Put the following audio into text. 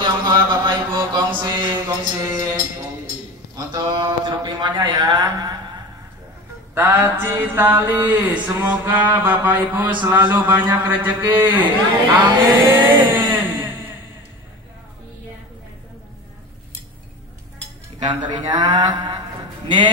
Tionghoa Bapak Ibu, kongsi, kongsi. Untuk jeruk limaunya ya. Taci tali, semoga Bapak Ibu selalu banyak rezeki. Amin. Ikan terinya. Ini.